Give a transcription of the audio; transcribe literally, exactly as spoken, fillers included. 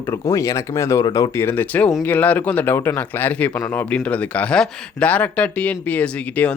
இருக்கும். எனக்குமே அந்த ஒரு டவுட் இருந்துச்சு. உங்கள் எல்லாருக்கும் அந்த டவுட்டை நான் கிளாரிஃபை பண்ணணும் அப்படின்றதுக்காக டேரெக்டாக டிஎன்பிஎஸ்சிக்கிட்டே வந்து.